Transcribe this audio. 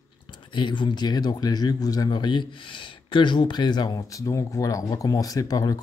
Et vous me direz donc les jus que vous aimeriez que je vous présente. Donc voilà, on va commencer par le